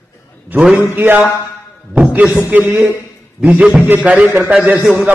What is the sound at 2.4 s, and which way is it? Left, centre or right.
A man's voice, right.